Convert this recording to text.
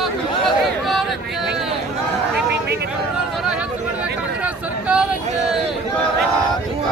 ಸರ್ಕಾರಕ್ಕೆ, ಕಾಂಗ್ರೆಸ್ ಸರ್ಕಾರಕ್ಕೆ.